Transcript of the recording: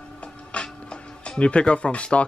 New pickup from Stock.